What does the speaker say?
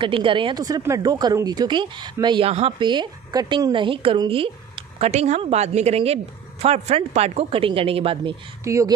Cutting कर रहे हैं तो सिर्फ मैं ड्रॉ करूँगी, क्योंकि मैं यहाँ पे कटिंग नहीं करूँगी। कटिंग हम बाद में करेंगे, फ्रंट पार्ट को कटिंग करने के बाद में। तो ये हो गया।